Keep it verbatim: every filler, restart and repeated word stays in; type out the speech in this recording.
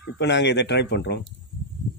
இப்போ நாங்கள் இதை ட்ரை பண்ணுறோம்.